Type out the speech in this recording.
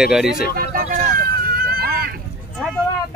गाड़ी से।